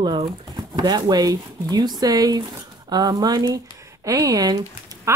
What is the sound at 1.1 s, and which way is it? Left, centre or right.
Speech, right.